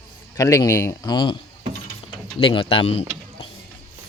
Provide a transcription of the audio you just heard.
คันเร่งนี่เขา เร่งเอาตาม